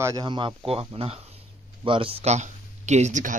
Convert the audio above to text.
आज हम आपको अपना बर्ड्स का केज दिखा।